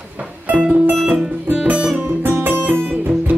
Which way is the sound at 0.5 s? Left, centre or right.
Right.